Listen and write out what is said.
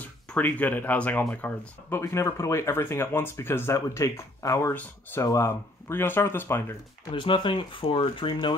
Pretty good at housing all my cards. But we can never put away everything at once because that would take hours. So we're going to start with this binder. And there's nothing for Dreamnote.